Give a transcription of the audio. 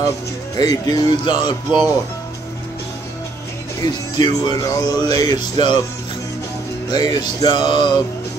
Hey, dudes on the floor. He's doing all the latest stuff. Latest stuff.